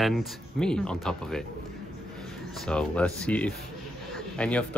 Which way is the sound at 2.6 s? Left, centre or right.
Centre.